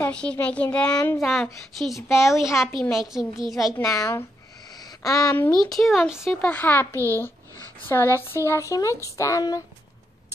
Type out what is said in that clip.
So she's making them. She's very happy making these right now. Me too, I'm super happy. So let's see how she makes them.